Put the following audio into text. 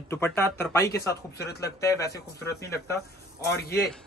दुपट्टा तरपाई के साथ खूबसूरत लगता है, वैसे खूबसूरत नहीं लगता। और ये